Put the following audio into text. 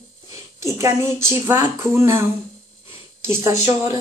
Chi cani ci fa cu nau, chista sciora.